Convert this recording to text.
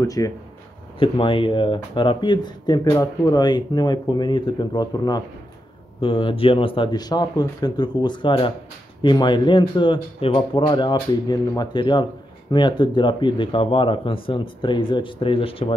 Duce cât mai rapid. Temperatura e nemaipomenită pentru a turna genul ăsta de șapă, pentru că uscarea e mai lentă, evaporarea apei din material nu e atât de rapidă ca vara, când sunt 30 ceva.